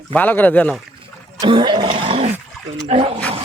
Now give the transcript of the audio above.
ভালো করে দেন।